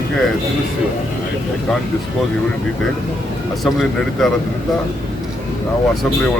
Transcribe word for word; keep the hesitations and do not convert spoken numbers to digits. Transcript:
ನಿಮಗೆ ತಿಳಿಸ್ತೀವಿ. I can't disclose every detail. Assembly ನಡೀತಾ ಇರೋದ್ರಿಂದ ನಾವು ಅಸೆಂಬ್ಲಿ.